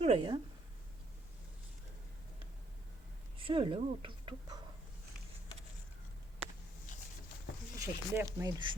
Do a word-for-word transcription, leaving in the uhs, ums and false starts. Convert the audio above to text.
Şuraya şöyle oturtup bu şekilde yapmayı düşünüyorum.